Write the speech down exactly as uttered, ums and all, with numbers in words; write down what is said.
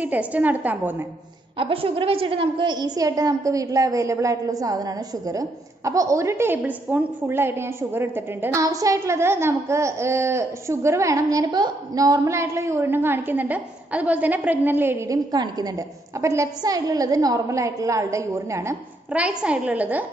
Test നടത്താൻ പോകുന്നത്. അപ്പോൾ ഷുഗർ വെച്ചിട്ട് നമുക്ക് ഈസി ആയിട്ട് നമുക്ക് വീട്ടിൽ അവൈലബിൾ ആയിട്ടുള്ള സാധനമാണ് ഷുഗർ. അപ്പോൾ ഒരു ടേബിൾ സ്പൂൺ ഫുള്ളായിട്ട് ഞാൻ ഷുഗർ എടുത്തിട്ടുണ്ട്. ആവശ്യമായിട്ടുള്ളത് നമുക്ക് ഷുഗർ വേണം. ഞാനിപ്പോൾ നോർമൽ ആയിട്ടുള്ള യൂറിനും കാണിക്കുന്നുണ്ട്, അതുപോലെ തന്നെ പ്രഗ്നന്റ് ലേഡിയുടെയും കാണിക്കുന്നുണ്ട്. അപ്പോൾ ലെഫ്റ്റ് സൈഡിലുള്ളത് നോർമൽ ആയിട്ടുള്ള ആളുടെ യൂറിനാണ്, റൈറ്റ് സൈഡിലുള്ളത്.